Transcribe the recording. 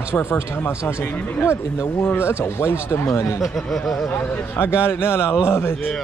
I swear, first time I saw it, I said, what in the world? That's a waste of money. I got it now and I love it.